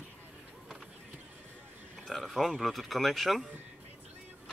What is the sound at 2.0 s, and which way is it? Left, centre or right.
Speech, centre.